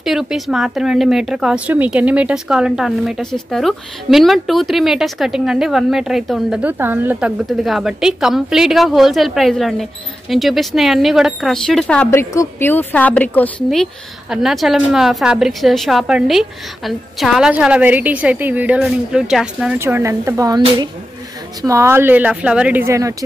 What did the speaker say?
50 rupees మాత్రమే అండి metre cost. మీకు ఎన్ని మీటర్స్ కావాలంటే అన్ని మీటర్స్ ఇస్తారు. Minimum 2-3 metres cutting అండి, 1 మీటర్ అయితే ఉండదు, దానిలో తగ్గుతుంది కాబట్టి కంప్లీట్గా హోల్సేల్ ప్రైస్లు అండి. నేను చూపిస్తున్నవన్నీ కూడా crushed fabric, pure fabric వస్తుంది. అరుణాచలం ఫ్యాబ్రిక్స్ షాప్ అండి. చాలా చాలా వెరైటీస్ అయితే ఈ వీడియోలో ఇంక్లూడ్ చేస్తున్నాను. చూడండి ఎంత బాగుంది ఇది. స్మాల్ ఇలా ఫ్లవర్ డిజైన్ వచ్చి.